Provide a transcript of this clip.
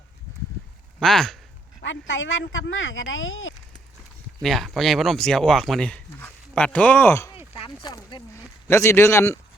มา วันไปวันกลับมาก็ได้ เนี่ยพ่อใหญ่พนมเสียออกมานี่ปัดโท สามสองขึ้น แล้วสิดึงอัน